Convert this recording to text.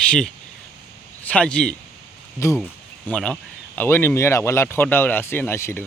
ရှင် ဆန့်ကျင်သူ မ့ၢ်နီၤ. အဝဲန့ၣ်မ့ၢ်ဝဲဒၣ်ပှၤလၢထီဒါဝဲဒၣ် စစ်အာဏာရှင် တဂ